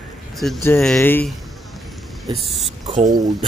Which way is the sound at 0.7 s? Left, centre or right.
Centre.